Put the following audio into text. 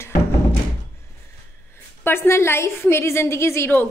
Personal life, मेरी ज़िंदगी zero हो।